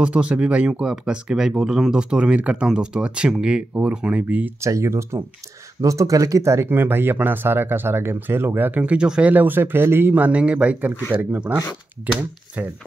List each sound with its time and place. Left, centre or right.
0.0 s speech: centre
4.6 s speech: right
5.8 s speech: right
6.8 s speech: right
8.8 s speech: centre
9.3 s speech: right